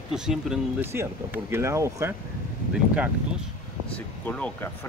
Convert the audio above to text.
Siempre en un desierto, porque la hoja del cactus se coloca.